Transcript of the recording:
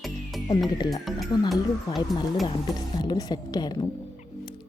ഒന്നും കിട്ടില്ല. അപ്പോൾ നല്ലൊരു വൈബ്, നല്ലൊരു ആംബിയൻസ്, നല്ലൊരു സെറ്റായിരുന്നു.